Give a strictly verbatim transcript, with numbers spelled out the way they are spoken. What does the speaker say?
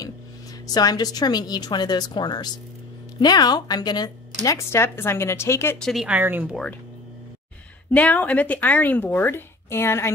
So I'm just trimming each one of those corners. Now I'm gonna, next step is I'm gonna take it to the ironing board. Now I'm at the ironing board and I'm